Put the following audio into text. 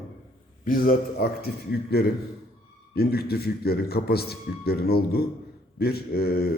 Bizzat aktif yüklerin, indüktif yüklerin, kapasitif yüklerin olduğu bir